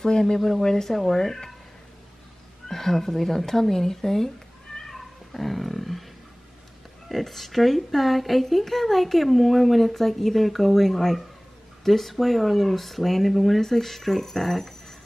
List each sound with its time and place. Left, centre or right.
0.0 s speech: centre
2.7 s speech: centre
4.9 s cat: centre
7.1 s speech: centre
13.6 s speech: centre